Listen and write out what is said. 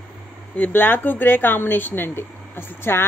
ఇది black grey combination అండి. అసలు చాలా.